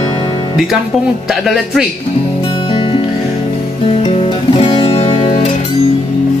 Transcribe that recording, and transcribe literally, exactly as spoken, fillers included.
Di kampung tak ada elektrik.